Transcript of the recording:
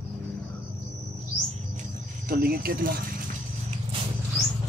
Talingit kayo lah.